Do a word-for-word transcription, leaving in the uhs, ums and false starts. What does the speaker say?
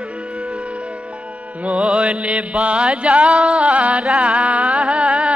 मोले बाजारा।